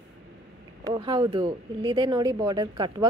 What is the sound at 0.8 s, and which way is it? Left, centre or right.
Speech, centre.